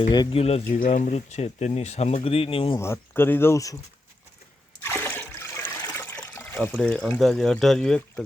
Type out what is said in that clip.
Regular જીવામૃત છે તેની સામગ્રીની હું વાત કરી દઉં છું. આપણે અંદાજે 18 1.